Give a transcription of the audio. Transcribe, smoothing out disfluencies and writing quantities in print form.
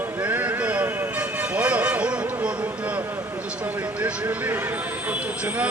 ನ್ಯಾಯಾಂಗ ಬಹಳ ಗೌರವಯುತವಾದಂಥ ಒಂದು ಸ್ಥಾನ ಈ ದೇಶದಲ್ಲಿ ಮತ್ತು ಜನ.